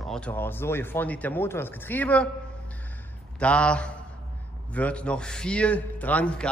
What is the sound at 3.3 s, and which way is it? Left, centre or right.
A man's voice, centre.